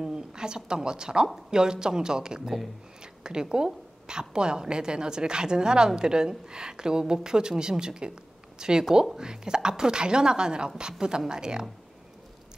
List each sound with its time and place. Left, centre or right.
0.0 s a woman's voice: centre